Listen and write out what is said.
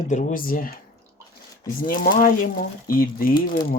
Друзі, знімаємо і дивимося.